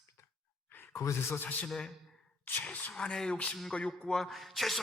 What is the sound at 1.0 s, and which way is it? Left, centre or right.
Speech, left.